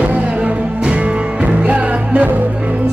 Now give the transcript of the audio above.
God knows.